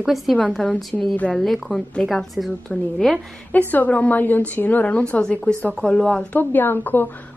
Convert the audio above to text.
Questi pantaloncini di pelle con le calze sotto nere e sopra un maglioncino. Ora non so se questo a collo alto o bianco.